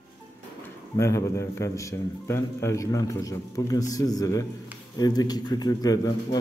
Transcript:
Merhaba değerli kardeşlerim, ben Ercüment Hoca. Bugün sizlere evdeki kötülüklerden